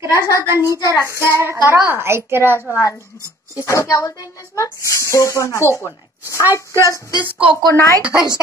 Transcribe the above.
Crush तो नीचे रख के करो, एक क्रश वाले। इसको क्या बोलते हैं इंग्लिश में? Coconut. Coconut. I crush this coconut.